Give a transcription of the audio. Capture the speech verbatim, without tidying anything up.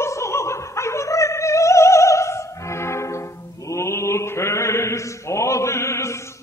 So I will refuse. The case for this.